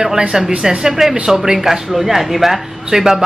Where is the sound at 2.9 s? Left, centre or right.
Centre.